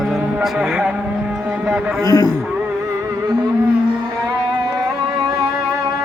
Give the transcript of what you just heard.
আজান হচ্ছে।